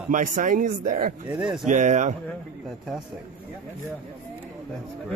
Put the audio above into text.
My sign is there. It is. Huh? Yeah. Fantastic. Yeah. That's great.